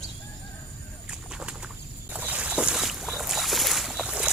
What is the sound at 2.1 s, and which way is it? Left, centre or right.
Boat, centre.